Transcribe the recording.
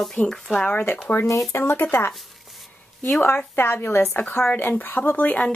Pink flower that coordinates, and look at that. You are fabulous. A card and probably under.